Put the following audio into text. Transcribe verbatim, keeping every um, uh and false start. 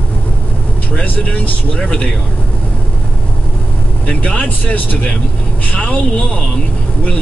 Presidents, whatever they are. And God says to them, how long will